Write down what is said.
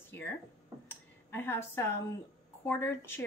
Here I have some quartered cherry.